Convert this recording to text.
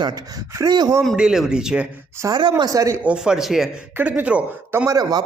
Free home delivery છે, સારામાં સારી ઓફર છે. ખેડૂત મિત્રો, તમારે.